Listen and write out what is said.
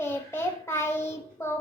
Pe, pai, po.